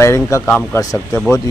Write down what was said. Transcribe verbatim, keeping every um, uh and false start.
Wiring का काम कर सकते हैं। बहुत।